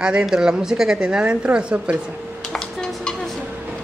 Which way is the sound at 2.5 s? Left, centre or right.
Centre.